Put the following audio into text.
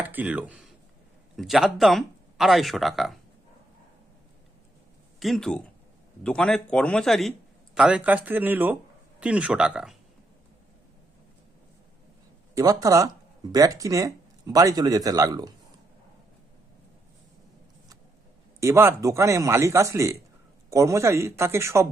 কিনল, যার দাম 250 টাকা। কিন্তু দোকানের কর্মচারী তাদের কাছ থেকে নিল 300 টাকা। এবার তারা ব্যাট কিনে বাড়ি চলে যেতে লাগলো। এবার দোকানে মালিক আসলে কর্মচারী তাকে সব